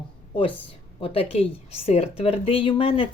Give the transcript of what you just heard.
Ось отакий сир твердий у мене.